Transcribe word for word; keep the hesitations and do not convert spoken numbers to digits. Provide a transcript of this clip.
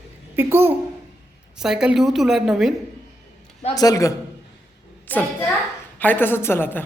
पिकू, cycle घेऊ तुला नवीन. चल ग, चल. हाय तसंच चल आता.